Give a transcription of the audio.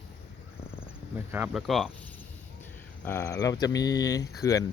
นะครับ แล้วก็ เราจะมีเขื่อน